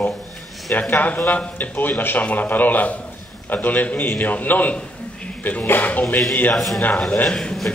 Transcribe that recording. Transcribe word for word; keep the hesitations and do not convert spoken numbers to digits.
E a Carla, e poi lasciamo la parola a Don Erminio, non per una omelia finale, perché